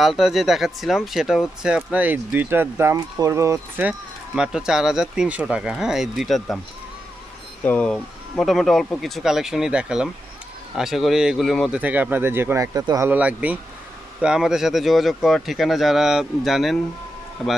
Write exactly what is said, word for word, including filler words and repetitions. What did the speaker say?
লালটা যে দেখাচ্ছিলাম সেটা হচ্ছে আপনার এই দুইটার দাম পড়বে হচ্ছে মাত্র চার হাজার তিনশো টাকা। হ্যাঁ, এই দুইটার দাম। তো মোটামুটি অল্প কিছু কালেকশনই দেখালাম, আশা করি এগুলোর মধ্যে থেকে আপনাদের যে কোনো একটা তো ভালো লাগবেই। তো আমাদের সাথে যোগাযোগ করার ঠিকানা যারা জানেন বা